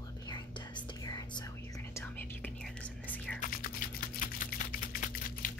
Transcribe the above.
Hearing test here, so you're gonna tell me if you can hear this in this ear.